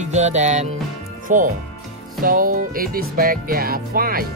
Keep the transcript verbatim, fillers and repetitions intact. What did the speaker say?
Bigger than four. So in this bag there are five.